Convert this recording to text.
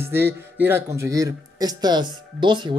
De ir a conseguir estas dos figuritas.